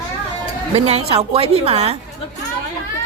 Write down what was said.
เป็นไงเฉาก๊วยพี่หมา